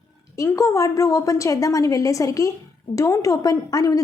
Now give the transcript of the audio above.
ఇంకో wardrobe open చేద్దామని వెళ్ళేసరికి don't open అని ఉంది.